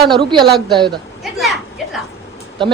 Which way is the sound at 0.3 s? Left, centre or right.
Right.